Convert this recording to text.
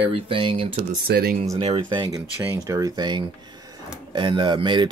Everything into the settings and everything and changed everything and made it.